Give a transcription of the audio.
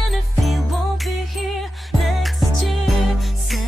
If he won't be here next year.